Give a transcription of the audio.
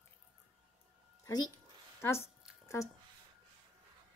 다시, 다섯, 다섯.